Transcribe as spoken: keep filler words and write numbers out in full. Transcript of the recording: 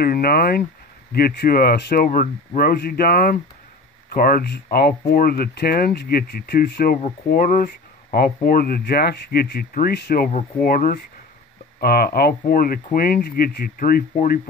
Through nine get you a silver rosy dime. Cards, all four of the tens get you two silver quarters. All four of the jacks get you three silver quarters. Uh, all four of the queens get you three forty.